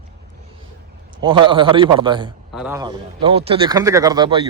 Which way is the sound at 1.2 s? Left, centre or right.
Centre.